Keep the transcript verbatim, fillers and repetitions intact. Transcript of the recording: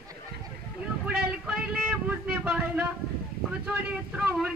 यो बुढाले कहिले बुझ्ने भएन। अब छोरी यत्रो।